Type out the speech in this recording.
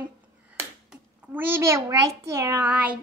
Leave it right there. I